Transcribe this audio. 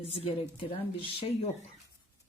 Gerektiren bir şey yok.